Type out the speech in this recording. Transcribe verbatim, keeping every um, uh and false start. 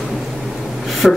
For